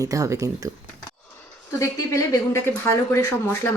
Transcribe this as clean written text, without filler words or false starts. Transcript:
নিতে হবে কিন্তু। তো দেখতেই পেলে বেগুনটাকে ভালো করে সব মশলা।